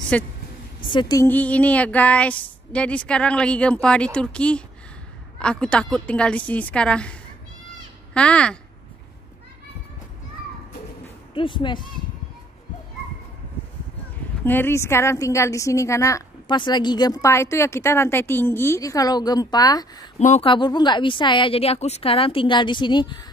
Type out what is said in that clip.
Setinggi ini ya guys. Jadi sekarang lagi gempa di Turki. Aku takut tinggal di sini sekarang. Hah? Terus mes. Ngeri sekarang tinggal di sini karena pas lagi gempa itu ya kita lantai tinggi. Jadi kalau gempa mau kabur pun nggak bisa ya. Jadi aku sekarang tinggal di sini.